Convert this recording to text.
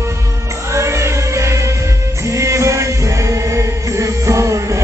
ஜீவன் பெற்றுக்.